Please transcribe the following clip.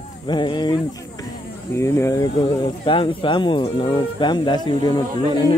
Friends, ಏನು ಹೇಳಬೇಕು, ಸ್ಪ್ಯಾಮು, ನಾವು ಸ್ಪ್ಯಾಮ್ ಜಾಸ್ತಿ ವಿಡಿಯೋ ನೋಡ್ತೀವಿ. ಏನು.